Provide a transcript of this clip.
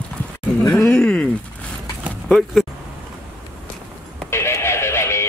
เฮ้ย